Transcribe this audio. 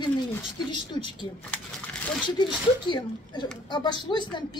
4 штучки. Вот 4 штуки обошлось нам.